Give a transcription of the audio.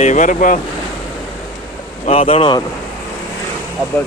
Driver ഇപ്പൊ അതാണോ?